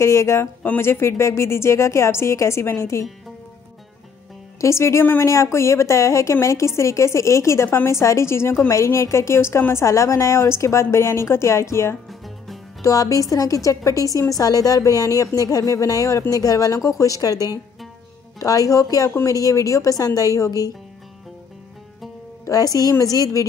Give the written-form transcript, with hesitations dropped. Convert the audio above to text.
करिएगा और मुझे फीडबैक भी दीजिएगा कि आपसे ये कैसी बनी थी। तो इस वीडियो में मैंने आपको ये बताया है कि मैंने किस तरीके से एक ही दफ़ा में सारी चीज़ों को मैरिनेट करके उसका मसाला बनाया और उसके बाद बिरयानी को तैयार किया। तो आप भी इस तरह की चटपटी सी मसालेदार बिरयानी अपने घर में बनाएं और अपने घर वालों को खुश कर दें। तो I hope कि आपको मेरी ये वीडियो पसंद आई होगी। तो ऐसी ही मज़ीद वीडियो।